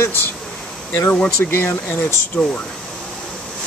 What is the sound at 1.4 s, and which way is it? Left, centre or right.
Speech, left.